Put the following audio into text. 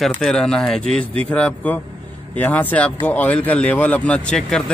करते रहना है। जो इस दिख रहा है आपको, यहाँ से आपको ऑयल का लेवल अपना चेक करते।